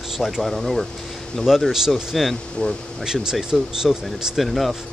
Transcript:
Slides right on over. And the leather is so thin, or I shouldn't say so thin, it's thin enough.